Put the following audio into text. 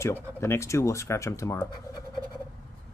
Two. The next two, we'll scratch them tomorrow.